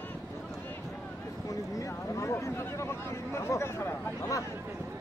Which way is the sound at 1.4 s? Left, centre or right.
Left.